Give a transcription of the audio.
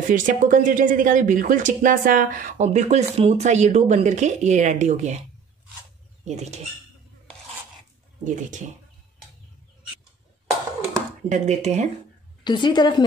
फिर से आपको कंसिस्टेंसी दिखा दूँ, बिल्कुल चिकना सा और बिल्कुल स्मूथ सा ये डो बन करके ये रेडी हो गया है। ये देखिए, ये देखिए, ढक देते हैं। दूसरी तरफ।